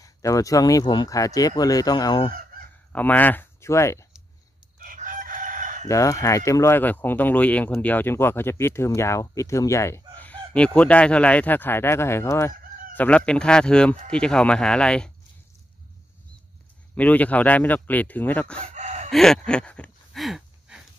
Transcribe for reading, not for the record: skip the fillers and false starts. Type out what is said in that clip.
แต่ว่าช่วงนี้ผมขาเจ็บก็เลยต้องเอามาช่วย เดี๋ยวหายเต็มร้อยก็คงต้องลุยเองคนเดียวจนกว่าเขาจะปิดเทอมยาวปิดเทอมใหญ่ นี่ขุดได้เท่าไหร่ถ้าขายได้ก็ให้เขาสำหรับเป็นค่าเทอมที่จะเข้ามหาลัย ไม่รู้จะเข้าได้ไม่ต้องเกรดถึงไม่ต้อง